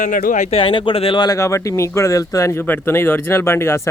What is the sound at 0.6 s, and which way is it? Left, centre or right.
Speech, left.